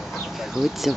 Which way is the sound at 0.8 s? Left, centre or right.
Centre.